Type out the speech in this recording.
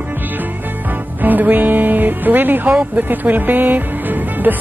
And we really hope that it will be the